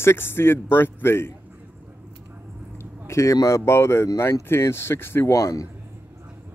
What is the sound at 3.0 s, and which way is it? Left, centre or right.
Speech, left.